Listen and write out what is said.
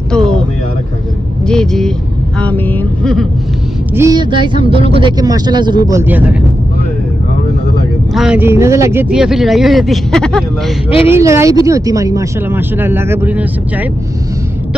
तो याद रखा करें। जी जी आमीन। जी ये गाइस हम दोनों को देख के माशाल्लाह ज़रूर बोल दिया करें। हाँ जी नज़र लग जाती है, फिर लड़ाई हो जाती है। नहीं, लड़ाई भी नहीं होती हमारी, माशाल्लाह माशाल्लाह, अल्लाह का बुरी नज़र से बचाए।